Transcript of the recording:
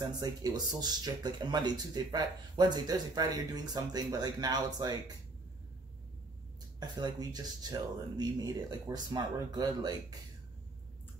Sense. Like it was so strict, like Monday, Tuesday, Friday, Wednesday, Thursday, Friday, you're doing something. But like now it's like I feel like we just chilled and we made it. Like we're smart, we're good. Like.